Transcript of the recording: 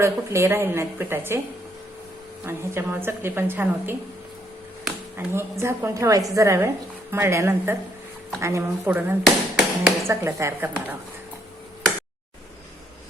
कुठलेही राहिले नाहीत पिठाचे आणि ह्याच्यामुळे चकली पण छान होती. आणि झाकून ठेवायची जरा वेळ मळल्यानंतर आणि मग पुढं नंतर आपण ह्याच्या चकल्या तयार करणार आहोत.